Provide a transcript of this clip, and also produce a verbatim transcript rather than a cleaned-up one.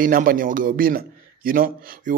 Hii namba ni ya Oga Obinna, you know. We.